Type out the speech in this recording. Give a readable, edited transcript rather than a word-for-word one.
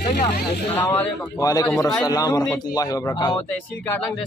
السلام علیکم. وعلیکم السلام ورحمت الله وبرکاته. او تحصیل کارنګ.